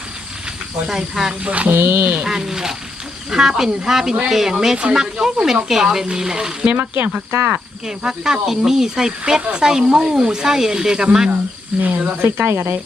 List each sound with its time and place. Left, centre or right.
0.9 s speech: centre
1.3 s speech: right
1.7 s speech: right
2.2 s speech: centre
4.8 s speech: right
5.2 s speech: centre
6.7 s speech: right
7.3 s speech: right
7.9 s speech: centre
11.8 s speech: right
12.4 s speech: right